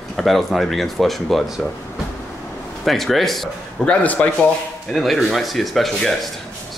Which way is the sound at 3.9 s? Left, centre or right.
Left.